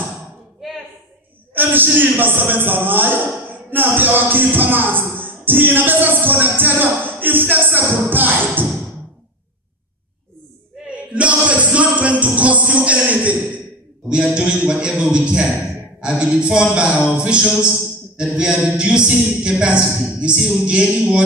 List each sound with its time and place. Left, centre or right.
1.5 s a man's voice: right
3.7 s music: right
11.1 s music: centre
14.0 s a man's voice: centre
16.0 s a sound: centre